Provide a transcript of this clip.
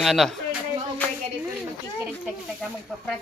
Ano?